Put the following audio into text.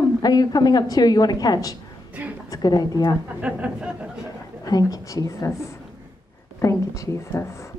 Are you coming up too? You want to catch? That's a good idea. Thank you, Jesus. Thank you, Jesus.